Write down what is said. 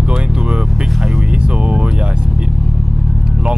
Going to a big highway, so yeah, it's a bit long.